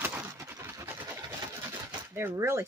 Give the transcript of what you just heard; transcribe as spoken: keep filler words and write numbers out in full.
They're really